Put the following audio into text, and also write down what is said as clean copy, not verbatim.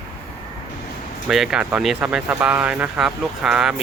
บรรยากาศตอนนี้สบายๆนะครับ ลูกค้า